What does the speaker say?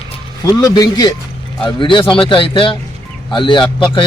Full ಬೆಂಕಿ. ಆ video ಸಮೇತ ಐತೆ ಅಲ್ಲಿ ಅಕ್ಕಪಕ್ಕ.